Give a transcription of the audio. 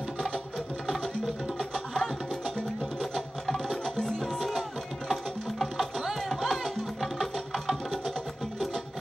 Ajá. Sí, sí. Mueve, mueve.